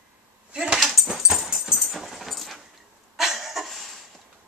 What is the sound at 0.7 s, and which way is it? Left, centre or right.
Dog, centre.